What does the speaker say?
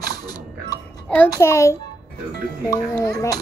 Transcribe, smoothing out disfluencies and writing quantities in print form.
Okay. Tượng đứng ngay cạnh.